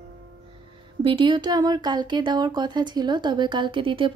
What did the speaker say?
ভিডিওটা আমার কালকে দেওয়ার কথা ছিল, তবে কালকে দিতে